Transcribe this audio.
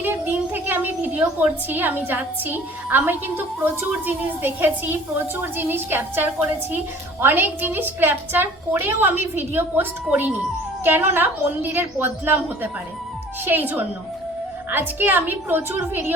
দিন থেকে আমি ভিডিও করছি, আমি যাচ্ছি, আমি কিন্তু প্রচুর জিনিস দেখেছি, প্রচুর জিনিস ক্যাপচার করেছি, অনেক জিনিস ক্যাপচার করেও আমি ভিডিও পোস্ট করিনি, কেননা মন্দিরের বদনাম হতে পারে, সেই জন্য। আজকে আমি প্রচুর ভিডিও।